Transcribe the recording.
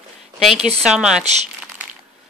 Thank you so much.